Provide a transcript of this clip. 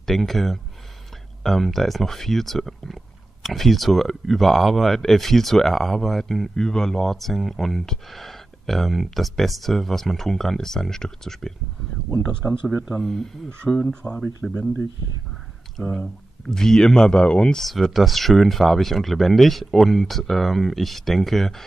Denke, da ist noch viel zu überarbeiten, viel zu erarbeiten über Lortzing und das Beste, was man tun kann, ist, seine Stücke zu spielen. Und das Ganze wird dann schön, farbig, lebendig. Wie immer bei uns wird das schön farbig und lebendig und ich denke,